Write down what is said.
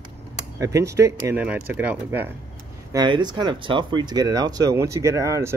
I pinched it and then I took it out like that. Now it is kind of tough for you to get it out, so once you get it out,